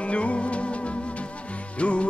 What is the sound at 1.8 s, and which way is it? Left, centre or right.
Music, left.